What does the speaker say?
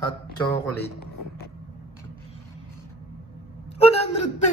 Hot chocolate. 100.